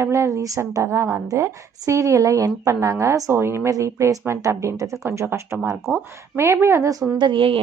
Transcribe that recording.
ரீசெண்டாக தான் வந்து சீரியலை எண்ட் பண்ணாங்க. ஸோ இனிமேல் ரீப்ளேஸ்மெண்ட் அப்படின்றது கொஞ்சம் கஷ்டமாக இருக்கும். மேபி வந்து சுந்தரியை.